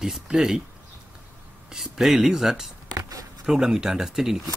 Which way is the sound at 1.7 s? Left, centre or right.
Centre.